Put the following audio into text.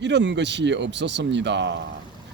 이런 것이 없었습니다.